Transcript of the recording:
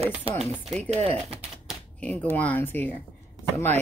Say something. Speak up. King of Wands here. Somebody.